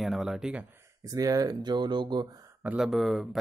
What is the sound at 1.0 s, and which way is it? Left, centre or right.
Speech, right.